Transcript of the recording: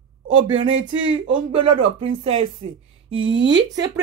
Obìnrin tí ó ń gbé lọ́dọ̀ princess yìí ṣé.